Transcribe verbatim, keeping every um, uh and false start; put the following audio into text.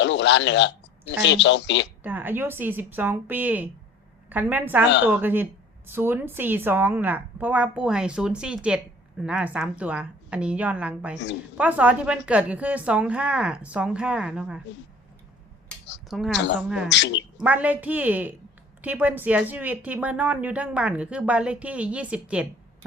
ลูกหลานนี่ละสี่สิบสองปี จ้ะอายุสี่สิบสองปี คันแม่นสามตัวก็สิศูนย์สี่สองล่ะ เพราะว่าปู่ให้ศูนย์สี่เจ็ดนะสามตัว อันนี้ย้อนหลังไป อืม พศที่เพิ่นเกิดก็คือสองห้าสองห้าเนาะค่ะสองห้าสองห้าบ้านเลขที่ที่เพิ่นเสียชีวิตที่เมื่อนอนอยู่ทั้งบ้านก็คือบ้านเลขที่ยี่สิบเจ็ด